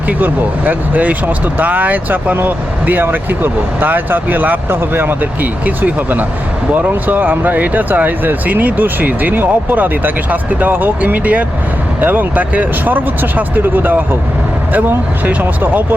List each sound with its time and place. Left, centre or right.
0.2 s speech: right